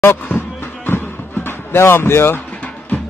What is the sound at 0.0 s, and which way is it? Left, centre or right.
Speech, left.